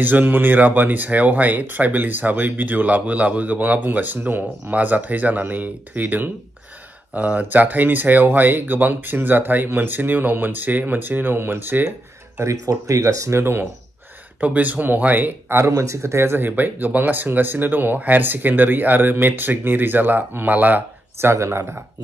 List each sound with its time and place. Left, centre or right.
0.0 s speech: right
12.6 s speech: right
13.4 s speech: right
14.4 s speech: right
15.6 s speech: right
21.2 s speech: right